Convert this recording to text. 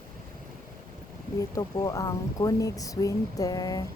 Dito po ang Königswinter.